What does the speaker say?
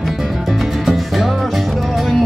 Все, что